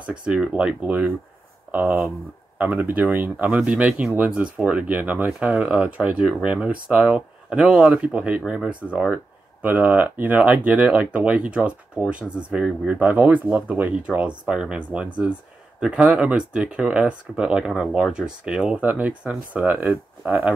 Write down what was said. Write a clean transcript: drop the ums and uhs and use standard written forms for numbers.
Suit, light blue. I'm gonna be making lenses for it again. I'm gonna kind of try to do it Ramos style. I know a lot of people hate Ramos's art, but you know, I get it. Like, the way he draws proportions is very weird, but I've always loved the way he draws Spider-Man's lenses. They're kind of almost Ditko-esque, but like on a larger scale, if that makes sense. So that I